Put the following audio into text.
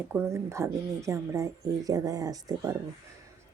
কোনোদিন ভাবিনি যে আমরা এই জায়গায় আসতে পারবো।